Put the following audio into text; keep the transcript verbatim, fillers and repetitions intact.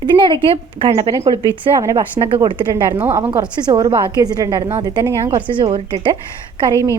ഇതിന്റെ ഇടയ്ക്ക് കണ്ണപ്പനെ കുളിപ്പിച്ച് അവന് ഭക്ഷണമൊക്കെ കൊടുത്തിട്ടുണ്ടായിരുന്നു. അവൻ കുറച്ച് ചോറ് ബാക്കി വെച്ചിട്ടുണ്ടായിരുന്നു. അതിൽ തന്നെ ഞാൻ കുറച്ച് ചോറിട്ടിട്ട് കറിയും മീൻ.